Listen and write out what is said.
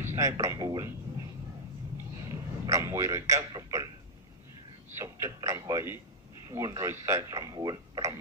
49 697 078 449.